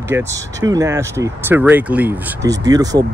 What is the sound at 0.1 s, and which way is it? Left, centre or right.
Speech, centre.